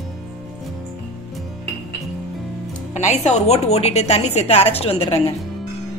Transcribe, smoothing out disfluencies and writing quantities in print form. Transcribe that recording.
இப்போ நைஸாக ஒரு ஓட்டு ஓட்டிட்டு தண்ணி சேர்த்து அரைச்சிட்டு வந்துடுறேங்க.